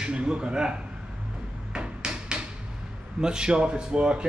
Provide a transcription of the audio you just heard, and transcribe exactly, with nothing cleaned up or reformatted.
Look at that. I'm not sure if it's working.